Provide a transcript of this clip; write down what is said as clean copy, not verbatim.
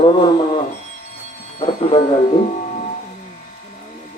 Rural మండలం అరసంపేట గారికి.